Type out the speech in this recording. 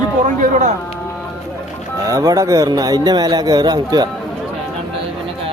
പുറം കേറൂടാ. എവിടെ കേറണ? അതിന്റെ മേലെ കേറുക. അങ്ങ്.